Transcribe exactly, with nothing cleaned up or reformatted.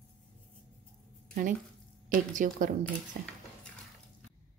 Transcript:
आणि एकजीव करून घ्यायचं आहे.